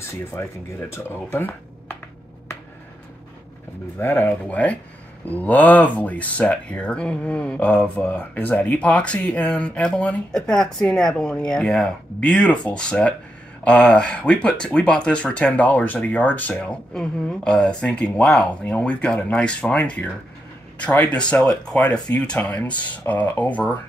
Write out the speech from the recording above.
See if I can get it to open. Move that out of the way. Lovely set here of, is that epoxy and abalone? Epoxy and abalone, yeah. Yeah, beautiful set. We bought this for $10 at a yard sale, thinking, wow, you know, we've got a nice find here. Tried to sell it quite a few times over.